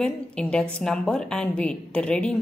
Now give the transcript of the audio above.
Index number and weight. The ready.